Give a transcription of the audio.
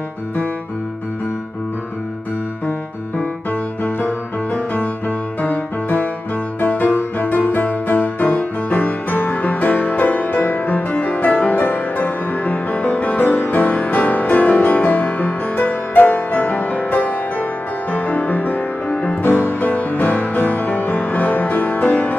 (no speech)